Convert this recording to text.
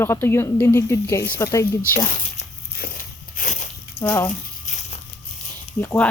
Pero kato yung dinhi gud, guys, patay gud siya. Wow. Gikuha.